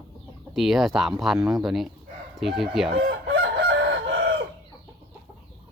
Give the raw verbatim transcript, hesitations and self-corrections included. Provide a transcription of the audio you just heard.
ตีเท่าสามพันมั้งตัวนี้ สีเขียวๆ